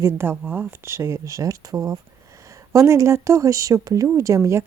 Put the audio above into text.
Віддавав чи жертвував. Вони для того, щоб людям, як